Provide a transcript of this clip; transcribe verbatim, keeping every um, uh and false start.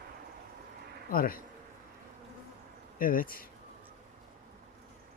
Arı. Evet.